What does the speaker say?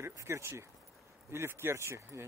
В Керчи. Или в Керчи. Я